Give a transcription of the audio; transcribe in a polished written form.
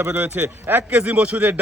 রয়েছে 1 কেজি মসুরের।